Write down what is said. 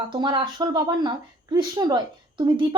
তোমার আসল বাবার নাম কৃষ্ণ রয়। তুমি দীপা।